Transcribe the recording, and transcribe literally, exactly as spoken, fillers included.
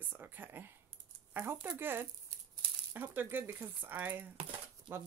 Okay. I hope they're good. I hope they're good because I love